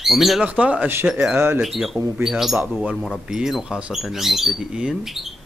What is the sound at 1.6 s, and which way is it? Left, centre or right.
Speech, centre.